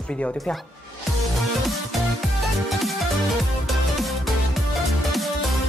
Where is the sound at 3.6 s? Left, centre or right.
Centre.